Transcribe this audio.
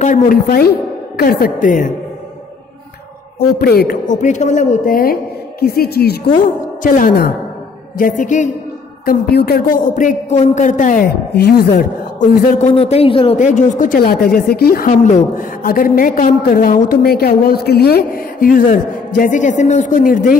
Modify कर सकते हैं। ऑपरेट, ऑपरेट का मतलब होता है किसी चीज को चलाना। जैसे कि कंप्यूटर को ऑपरेट कौन करता है? यूजर। और यूजर कौन होते हैं? यूजर होते हैं जो उसको चलाता है। जैसे कि हम लोग, अगर मैं काम कर रहा हूं तो मैं क्या हुआ उसके लिए? यूजर। जैसे जैसे मैं उसको निर्देश